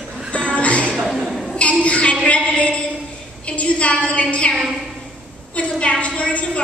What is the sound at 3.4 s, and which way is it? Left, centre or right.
A woman's voice, left.